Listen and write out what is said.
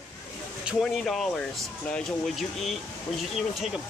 $20, Nigel, would you eat? Would you even take a